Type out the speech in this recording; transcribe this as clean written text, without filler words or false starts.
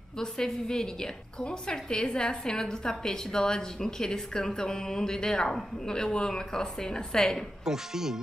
Você viveria? Com certeza é a cena do tapete do Aladdin, que eles cantam O Mundo Ideal. Eu amo aquela cena, sério. Confie em